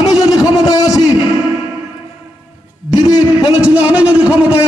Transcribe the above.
আমি যদি ক্ষমতায় আসি, দিদি বলেছিল আমি যদি ক্ষমতায়